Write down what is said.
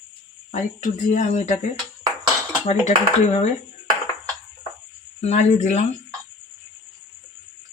আর একটু দিয়ে আমি এটাকে বাটিটাকে একটু এইভাবে নাড়িয়ে দিলাম।